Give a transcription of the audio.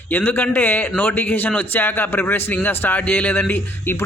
ఎందుకంటే నోటిఫికేషన్ వచ్చాక ప్రిపరేషన్ ఇంకా స్టార్ట్ చేయలేదండి. ఇప్పుడు.